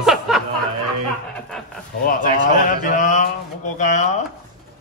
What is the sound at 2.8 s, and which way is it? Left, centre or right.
Mantra, left.